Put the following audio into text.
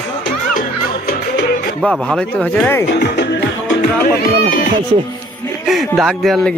বাহ, ভালোই তো হয়েছে রে। দেখো বন্ধুরা কতগুলো লোক আছে ডাক দেওয়ার লেগে।